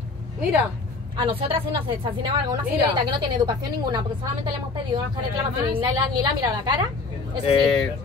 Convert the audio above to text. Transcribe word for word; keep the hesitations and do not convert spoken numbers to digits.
Mira. A nosotras sí nos echan, sin embargo, una Mira. Señorita que no tiene educación ninguna, porque solamente le hemos pedido una reclamación y ni la, ni la ha mirado la cara. Eso Eh, sí.